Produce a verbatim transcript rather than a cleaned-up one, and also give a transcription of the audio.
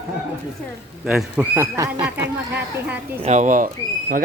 Sir, bahala kayong maghati-hati. Opo.